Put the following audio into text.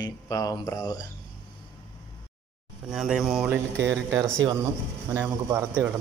പാവം പ്രാവ്. അപ്പം ഞാൻ ദേ മുകളിൽ കയറി ടെറസിൽ വന്നു. അവനെ നമുക്ക് പറത്തി വിടണം.